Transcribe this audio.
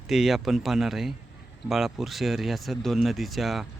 तेही आपण पाहणार आहे. बाळापूर शहर हे असं दोन नदीच्या.